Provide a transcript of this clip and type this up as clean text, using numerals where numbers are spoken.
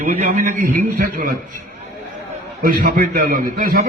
বলছে আমি নাকি হিংসা ছড়াচ্ছি ওই সাপের ডায়লগে। তাই সাপের।